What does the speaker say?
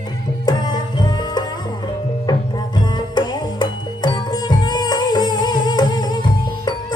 Kapan tekane atine.